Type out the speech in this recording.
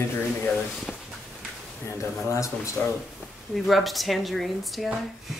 Tangerine together. And my last film, Starlet. We rubbed tangerines together.